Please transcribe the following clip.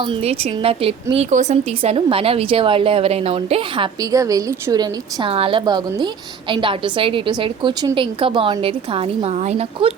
ఉంది. చిన్న క్లిప్ మీకోసం తీశాను. మన విజయవాడలో ఎవరైనా ఉంటే హ్యాపీగా వెళ్ళి చూడండి, చాలా బాగుంది. అండ్ అటు సైడ్ ఇటు సైడ్ కూర్చుంటే ఇంకా బాగుండేది, కానీ మా ఆయన.